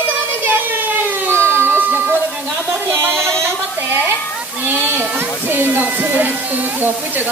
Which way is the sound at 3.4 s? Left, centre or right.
Right.